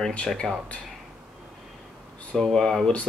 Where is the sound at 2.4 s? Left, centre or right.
Centre.